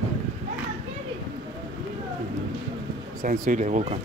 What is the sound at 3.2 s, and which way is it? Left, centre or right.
Speech, right.